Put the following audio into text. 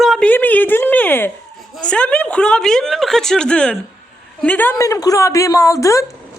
Kurabiyemi yedin mi? Sen benim kurabiyemi mi kaçırdın? Neden benim kurabiyemi aldın?